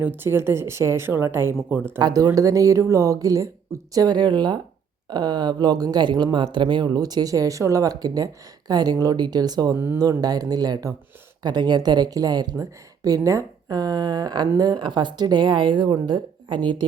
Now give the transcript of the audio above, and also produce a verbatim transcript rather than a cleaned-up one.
ഉച്ചക്കത്തെ ശേഷമുള്ള ടൈം കൊടുത്തത്. അതുകൊണ്ട് തന്നെ ഈ ഒരു വ്ളോഗിൽ ഉച്ച വരെയുള്ള വ്ളോഗും കാര്യങ്ങളും മാത്രമേ ഉള്ളൂ. ഉച്ചയ്ക്ക് ശേഷമുള്ള വർക്കിന്റെ കാര്യങ്ങളോ ഡീറ്റെയിൽസോ ഒന്നും ഉണ്ടായിരുന്നില്ല കേട്ടോ. കാരണം ഞാൻ തിരക്കിലായിരുന്നു. പിന്നെ അന്ന് ഫസ്റ്റ് ഡേ ആയതുകൊണ്ട് അനിയത്തി.